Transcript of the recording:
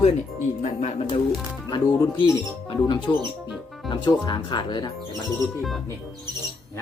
พื่อนเนี่ยนี่ มาดูรุ่นพี่นี่มาดูนำโชคนี่นำโชคหางขาดเลยนะแต่มาดูรุ่นพี่ก่อนนี่